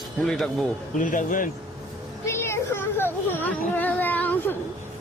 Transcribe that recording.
Police ডাকবো। Police ডাকবেন? Please.